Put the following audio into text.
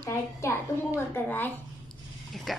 Kakak tunggu kakak guys. Kakak.